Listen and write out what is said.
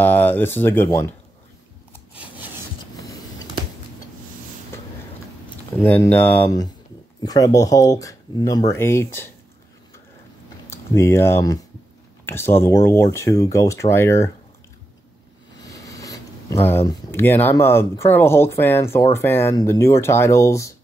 This is a good one. And then Incredible Hulk number 8. The I still have the World War II Ghost Rider. Again, I'm a Incredible Hulk fan, Thor fan, the newer titles.